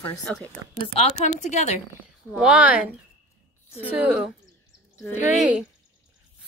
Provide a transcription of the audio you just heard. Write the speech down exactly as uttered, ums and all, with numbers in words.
First. Okay, go. Let's all count it together. One, two, three,